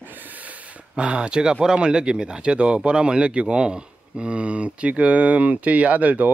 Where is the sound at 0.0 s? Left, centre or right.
Right.